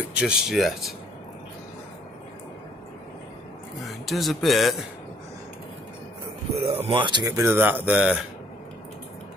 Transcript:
Just yet. It does a bit, but I might have to get rid of that there.